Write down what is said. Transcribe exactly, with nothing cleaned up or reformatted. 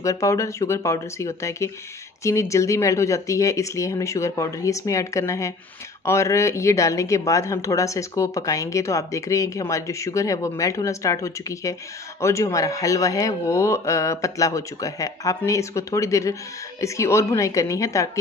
Sugar powder. Sugar powder से होता है कि चीनी जल्दी मेल्ट हो जाती है, इसलिए हमने शुगर पाउडर ही इसमें ऐड करना है। और ये डालने के बाद हम थोड़ा सा इसको पकाएंगे। तो आप देख रहे हैं कि हमारी जो शुगर है वो मेल्ट होना स्टार्ट हो चुकी है और जो हमारा हलवा है वो पतला हो चुका है। आपने इसको थोड़ी देर इसकी और भुनाई करनी है ताकि।